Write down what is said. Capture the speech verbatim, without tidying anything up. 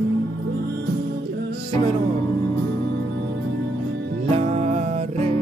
Si menor, la, re.